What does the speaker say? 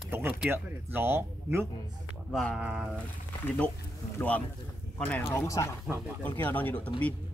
Tổng hợp kia, gió, nước và nhiệt độ, độ ẩm. Con này là đo bức xạ, con kia là đo nhiệt độ tấm pin.